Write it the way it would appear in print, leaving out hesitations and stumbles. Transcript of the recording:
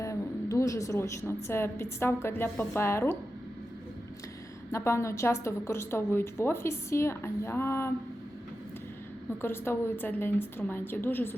Дуже зручно. Це підставка для паперу. Напевно, часто використовують в офісі, а я використовую це для інструментів. Дуже зручно.